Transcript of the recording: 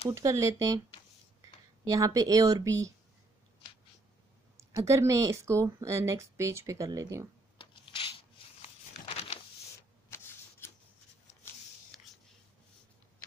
Put कर लेते हैं यहाँ पे ए और बी। अगर मैं इसको नेक्स्ट पेज पे कर लेती हूँ।